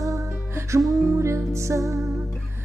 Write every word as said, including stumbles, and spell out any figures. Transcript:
Жмурятся.